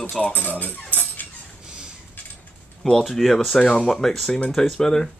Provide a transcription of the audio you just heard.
Talk about it. Walter, do you have a say on what makes semen taste better?